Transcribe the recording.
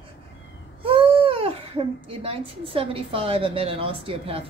In 1975, I met an osteopath.